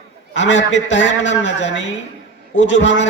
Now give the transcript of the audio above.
আমি আপনি তায়াম্মুম না জানি, উজু ভাঙার।